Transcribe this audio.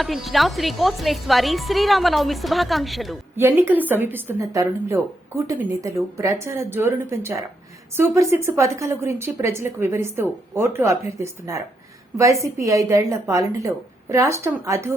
సాధించిన శ్రీ కోసలేశ్వరి శ్రీరామనవమి శుభాకాంక్షలు. ఎన్నికలు సమీపిస్తున్న తరుణంలో కూటమి నేతలు ప్రచార జోరును పెంచారు. సూపర్ 6 పథకాల గురించి ప్రజలకు వివరిస్తూ ఓట్లు అభ్యర్థిస్తున్నారు. వైసీపీ 5 ఏళ్ల పాలనలో రాష్ట్రం అధో